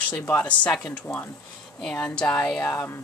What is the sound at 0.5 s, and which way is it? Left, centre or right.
Speech, left.